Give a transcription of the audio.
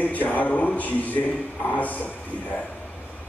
चारों चीजें आ सकती है।